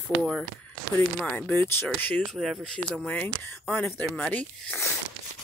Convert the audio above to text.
For putting my boots or shoes, whatever shoes I'm wearing, on if they're muddy.